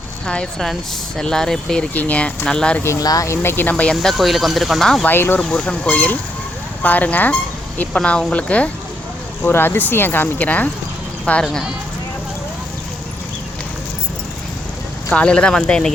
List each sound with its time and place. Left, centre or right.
0.3 s speech: centre
1.9 s speech: centre
3.0 s speech: left
3.2 s speech: left
3.9 s speech: centre
5.0 s speech: left
5.4 s speech: centre
9.4 s speech: left
15.1 s speech: centre